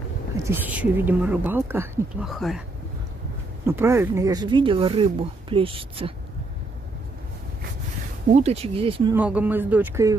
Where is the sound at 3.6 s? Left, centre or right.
Centre.